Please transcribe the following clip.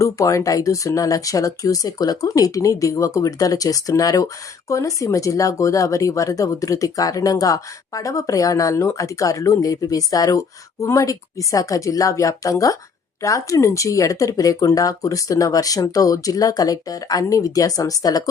3.50 లక్షల క్యూసెక్కులకు నీటిని దిగువకు విడుదల చేస్తున్నారు. కోనసీమ జిల్లా గోదావరి వరద ఉధృతి కారణంగా పడవ ప్రయాణాలను అధికారులు నిలిపివేశారు. ఉమ్మడి విశాఖ జిల్లా వ్యాప్తంగా రాత్రి నుంచి ఎడతెరిపి లేకుండా కురుస్తున్న వర్షంతో జిల్లా కలెక్టర్ అన్ని విద్యాసంస్థలకు